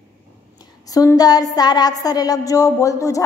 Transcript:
સુંદર સારા અક્ષરે લખજો, બોલતું.